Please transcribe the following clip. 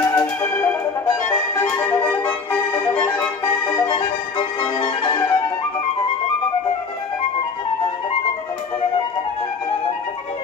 (no speech)